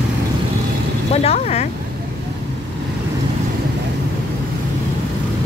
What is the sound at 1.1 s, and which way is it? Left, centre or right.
Speech, left.